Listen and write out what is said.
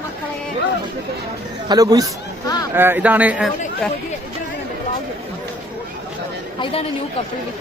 Hello guys, ഇതാണ് ഇതാണ് new couple.